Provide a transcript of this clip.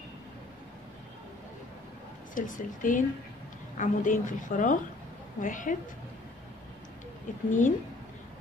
سلسلتين، عمودين في الفراغ، 1 2.